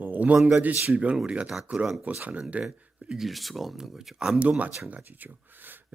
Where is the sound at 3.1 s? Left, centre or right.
Centre.